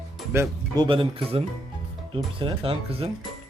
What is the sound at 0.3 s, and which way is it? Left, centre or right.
Speech, centre.